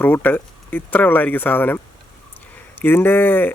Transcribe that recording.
Fruit ഇത്രയുള്ളായിരിക്കും സാധനം. ഇതിന്റെ.